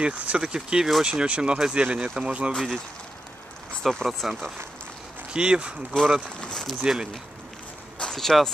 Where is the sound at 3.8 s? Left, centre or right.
Centre.